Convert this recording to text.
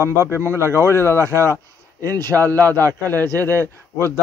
لمبه پې موږ لګولې ده. د خیره انشاءالله دا کلی چې دی اوس.